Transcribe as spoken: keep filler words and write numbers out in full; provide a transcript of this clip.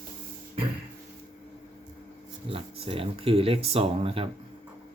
หลักแสนคือเลขสองนะครับ